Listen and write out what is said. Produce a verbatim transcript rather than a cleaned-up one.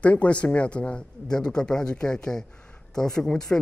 Tenho conhecimento, né, dentro do campeonato de quem é quem. Então eu fico muito feliz.